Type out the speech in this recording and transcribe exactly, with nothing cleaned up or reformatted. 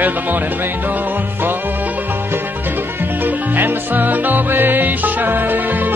The morning rain don't fall and the sun always shines.